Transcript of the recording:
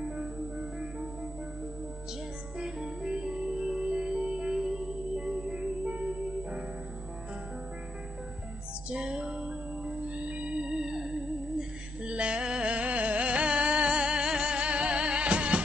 Just believe. Stone love.